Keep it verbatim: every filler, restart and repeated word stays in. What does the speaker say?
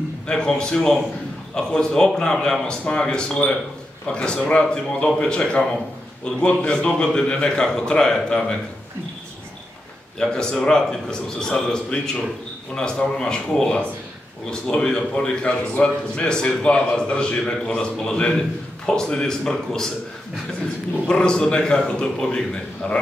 Nekom silom, ako hoćete, obnavljamo snage svoje, pa kad se vratimo, onda opet čekamo od godine do godine, nekako traje ta neka. Ja kad se vratim, kad sam se sad raspričao, u nas tamo ima škola, bogoslovija, pa oni kažu, gledajte, mjesec, dva vas drži neko raspoloženje, posljednji smrko se, brzo nekako to pobjegne. A